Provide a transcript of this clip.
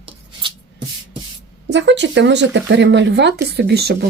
Захочете, можете перемалювати собі, щоб у